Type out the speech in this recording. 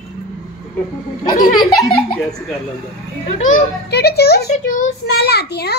Gas कर लेंदा। टूटू टूटू चूस स्मेल आती है ना।